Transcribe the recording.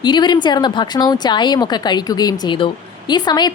ഇരുവരും ചേർന്ന് ഭക്ഷണവും ചായയും ഒക്കെ കഴിക്കുകയും ചെയ്തു. ഈ സമയത്ത്.